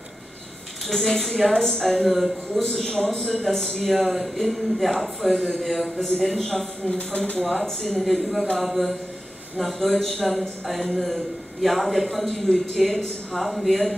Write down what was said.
Das nächste Jahr ist eine große Chance, dass wir in der Abfolge der Präsidentschaften von Kroatien in der Übergabe nach Deutschland ein Jahr der Kontinuität haben werden.